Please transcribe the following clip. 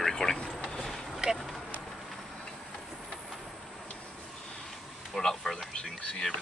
Recording. Okay. Pull it out further so you can see everything.